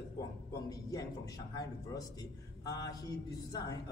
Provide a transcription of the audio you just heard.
Guangli Yang from Shanghai University. He designed